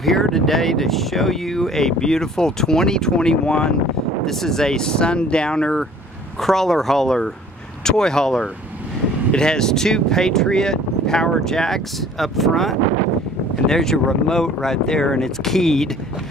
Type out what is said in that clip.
Here today to show you a beautiful 2021. This is a Sundowner crawler hauler, toy hauler. It has two Patriot power jacks up front, and there's your remote right there, and it's keyed.